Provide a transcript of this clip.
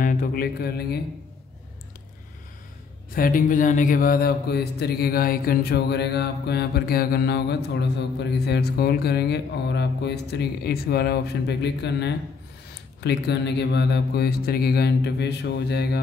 है तो क्लिक कर लेंगे। सेटिंग पे जाने के बाद आपको इस तरीके का आइकन शो करेगा। आपको यहाँ पर क्या करना होगा, थोड़ा सा ऊपर की साइड स्क्रॉल करेंगे और आपको इस तरीके इस वाला ऑप्शन पे क्लिक करना है। क्लिक करने के बाद आपको इस तरीके का इंटरफेस शो हो जाएगा।